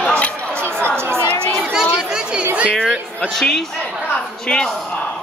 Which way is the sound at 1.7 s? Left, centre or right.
Centre.